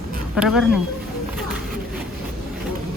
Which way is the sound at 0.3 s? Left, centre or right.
Centre.